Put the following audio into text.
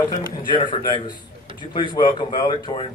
Elton and Jennifer Davis. Would you please welcome valedictorian